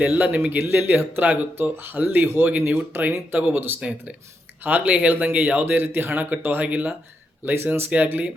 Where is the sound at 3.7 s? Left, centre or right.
Centre.